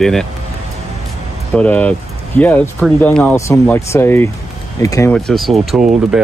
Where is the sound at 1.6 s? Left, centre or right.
Centre.